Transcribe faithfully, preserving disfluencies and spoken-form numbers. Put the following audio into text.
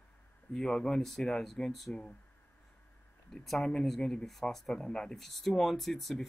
You are going to see that it's going to, the timing is going to be faster than that. If you still want it to be